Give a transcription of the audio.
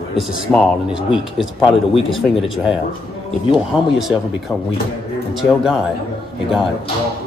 It's just small and it's weak. It's probably the weakest finger that you have. If you will humble yourself and become weak and tell God, hey, God,